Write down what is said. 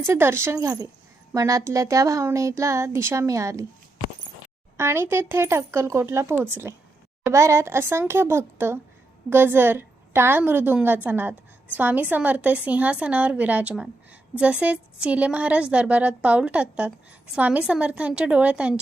दर्शन घ्यावे. मनातल्या त्या भावनेला दिशा मिळाली आणि ते थेट अक्कलकोटला पोहोचले. दरबारात असंख्य भक्त, गजर, टाळ मृदुंगाचा नाद, स्वामी समर्थ सिंहासनावर विराजमान. जसे चिले महाराज दरबारात पाऊल टाकतात, स्वामी समर्थांचे डोळे त्यांच्या.